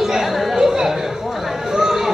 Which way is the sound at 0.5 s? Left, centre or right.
Centre.